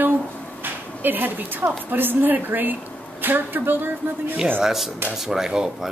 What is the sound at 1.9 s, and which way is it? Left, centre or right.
A woman's voice, right.